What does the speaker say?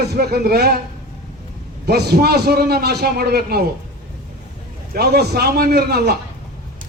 ಬೇಕಂದ್ರೆ ಭಸ್ಮಾಸುರನ ನಾಶ ಮಾಡ್ಬೇಕು ನಾವು, ಯಾವುದೋ ಸಾಮಾನ್ಯರನ್ನಲ್ಲ.